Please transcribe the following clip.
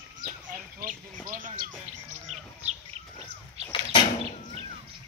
अरे छोड़ दिन बोला नहीं।